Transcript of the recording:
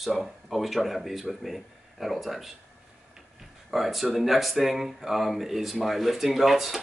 So always try to have these with me at all times. Alright, so the next thing is my lifting belt.